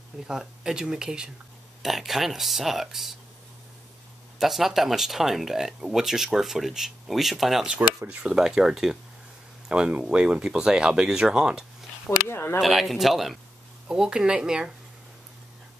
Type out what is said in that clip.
What do you call it? Edumacation. That kind of sucks. That's not that much time. What's your square footage? And we should find out the square footage for the backyard, too. And when people say, how big is your haunt? Well, yeah, and that way then I can tell them. Awoken Nightmare.